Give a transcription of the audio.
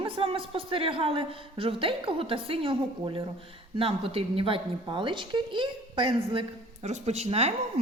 Ми з вами спостерігали жовтенького та синього кольору. Нам потрібні ватні палички і пензлик. Розпочинаємо.